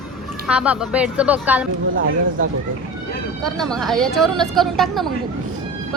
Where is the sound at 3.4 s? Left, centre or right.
Centre.